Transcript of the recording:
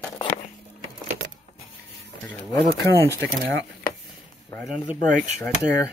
There's a rubber cone sticking out right under the brakes right there.